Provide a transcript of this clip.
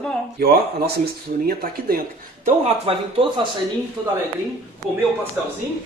Bom. E ó, a nossa misturinha tá aqui dentro. Então o rato vai vir todo faceirinho, todo alegrinho, comer o pastelzinho.